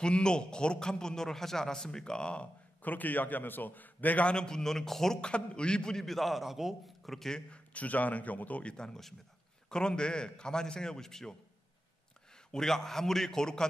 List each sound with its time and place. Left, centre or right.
0.0 s a man's voice: left
2.8 s a man's voice: left
4.3 s a man's voice: centre
5.2 s a man's voice: left
5.9 s a man's voice: centre
7.2 s a man's voice: centre
7.5 s a man's voice: left
8.7 s a man's voice: centre
12.4 s a man's voice: centre